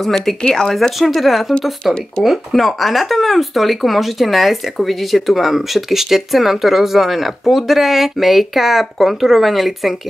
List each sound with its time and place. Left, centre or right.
0.0 s speech: centre
0.4 s speech: centre
0.9 s speech: centre